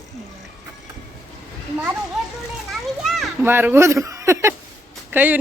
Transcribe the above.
મારું ગોદડું લઈને આવી ગયા. મારું ગોદડું કયું?